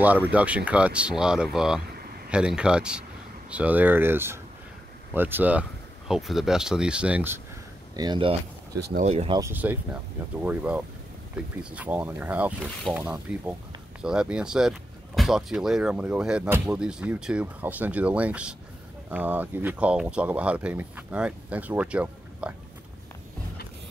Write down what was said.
A lot of reduction cuts, a lot of heading cuts. So there it is. Let's hope for the best on these things, and just know that your house is safe now. You don't have to worry about big pieces falling on your house or falling on people. So that being said, I'll talk to you later. I'm going to go ahead and upload these to YouTube. I'll send you the links, give you a call, and we'll talk about how to pay me. All right. Thanks for work, Joe. Bye.